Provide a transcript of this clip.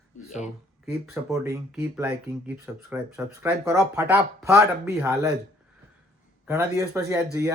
So keep supporting, keep liking, keep subscribe. Subscribe કરો ફટાફટ અભી હાલ જ. ઘણા દિવસ પછી આજ જઈએ.